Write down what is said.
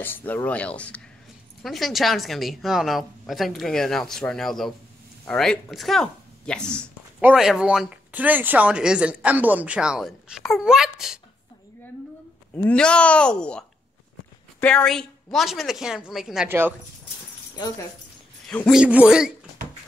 The Royals. What do you think challenge is gonna be? I don't know. I think they're gonna get announced right now, though. All right, let's go. Yes. All right, everyone. Today's challenge is an emblem challenge. A what? A fire emblem? No! Barry, launch him in the cannon for making that joke. Okay. We what?